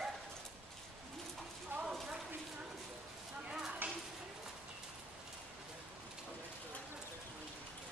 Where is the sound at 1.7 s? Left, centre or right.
Right.